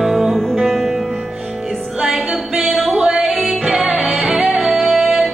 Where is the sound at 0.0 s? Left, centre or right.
Centre.